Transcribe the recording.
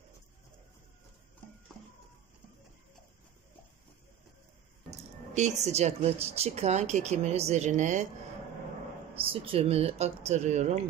İlk sıcaklığı çıkan kekimin üzerine sütümü aktarıyorum.